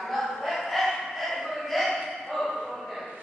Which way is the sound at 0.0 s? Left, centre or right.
Centre.